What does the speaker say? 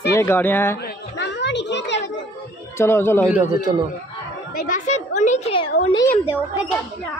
ये गाड़ियाँ हैं। चलो चलो इधर से चलो। भाई बस वो नहीं।